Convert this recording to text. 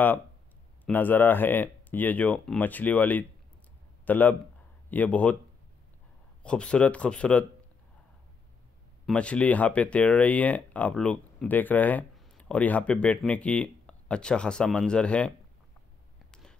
नज़ारा है। ये जो मछली वाली तालाब, ये बहुत खूबसूरत खूबसूरत मछली यहाँ पे तैर रही है, आप लोग देख रहे हैं। और यहाँ पे बैठने की अच्छा खासा मंज़र है।